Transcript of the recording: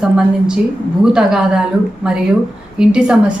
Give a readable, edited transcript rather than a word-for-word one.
సంబంధించి భూ తగాదాలు మరియు ఇంటి సమస్యలు.